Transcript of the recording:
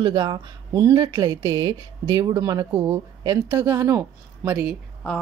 ఉన్నట్లయితే దేవుడు మనకు ఎంతగానో మరి.